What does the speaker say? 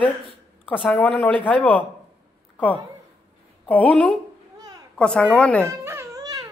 କହ ସାଙ୍ଗମାନେ, ନଳି ଖାଇବ? କହ, କହୁନୁ, କହ ସାଙ୍ଗମାନେ।